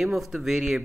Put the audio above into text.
Name of the variable.